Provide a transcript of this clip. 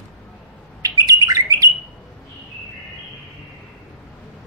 (no speech)